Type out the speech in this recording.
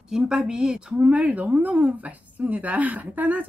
김밥이 정말 너무너무 맛있습니다. 간단하죠?